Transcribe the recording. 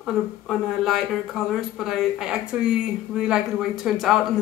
on a lighter colors, but I actually really like the way it turns out on the